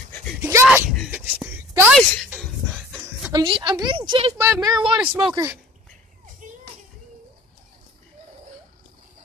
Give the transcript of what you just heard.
Guys! Guys! I'm being chased by a marijuana smoker.